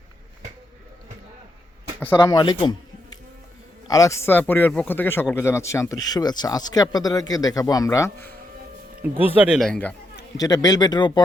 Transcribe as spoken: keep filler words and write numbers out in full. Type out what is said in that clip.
আসসালামু আলাইকুম, আল-আকসা পরিবার পক্ষ থেকে সকলকে জানাচ্ছি আন্তরিক শুভেচ্ছা। আজকে আপনাদেরকে দেখাবো আমরা গুজরাটি লেহেঙ্গা, যেটা বেলভেটের ওপর।